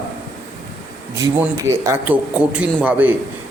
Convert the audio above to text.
জীবনকে এত কঠিনভাবে।